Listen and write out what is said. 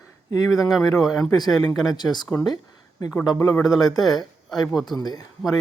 ఈ విధంగా మీరు ఎన్పిసిఐ లింక్ అనేది చేసుకోండి. మీకు డబ్బులు విడుదలైతే అయిపోతుంది. మరి.